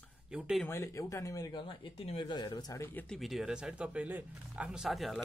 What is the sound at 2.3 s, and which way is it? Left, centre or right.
Speech, left.